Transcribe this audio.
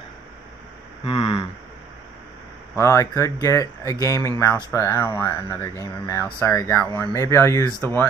Well, I could get a gaming mouse, but I don't want another gaming mouse. Sorry, I got one. Maybe I'll use the one.